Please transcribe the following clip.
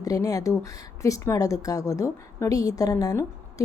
ಇದ್ರೇ ಅದು ಟ್ವಿಸ್ಟ್ ಮಾಡೋದಕ್ಕಾಗೋದು. ನೋಡಿ, ಈ ಥರ ನಾನು.